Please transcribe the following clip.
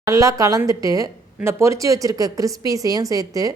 நல்லா கலந்துட்டு இந்த பொரித்து வச்சுருக்க கிறிஸ்பீஸையும் சேர்த்து.